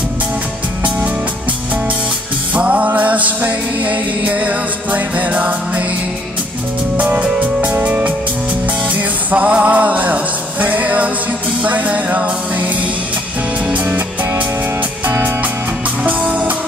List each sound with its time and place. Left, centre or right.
2.5 s music: right
7.2 s music: right
9.3 s music: right
16.0 s music: right